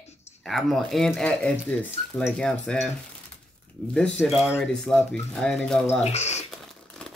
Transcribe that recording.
I'm gonna end at this. Like, you know what I'm saying? This shit already sloppy. I ain't gonna lie.